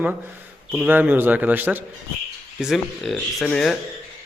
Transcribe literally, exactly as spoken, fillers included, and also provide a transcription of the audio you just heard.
Ama bunu vermiyoruz arkadaşlar. Bizim e, seneye.